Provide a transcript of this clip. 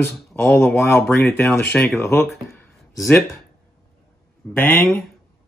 All the while bringing it down the shank of the hook. Zip, bang.